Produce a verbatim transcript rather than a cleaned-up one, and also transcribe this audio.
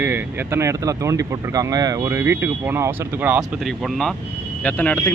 எத்தனை இடத்துல தோண்டி போட்டிருக்காங்க. ஒரு வீட்டுக்கு போகணும், அவசரத்துக்கு கூட ஆஸ்பத்திரிக்கு போகணுன்னா எத்தனை இடத்துக்கு.